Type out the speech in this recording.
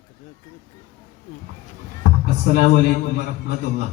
അസ്സലാമു അലൈക്കും വറഹ്മത്തുള്ളാഹി.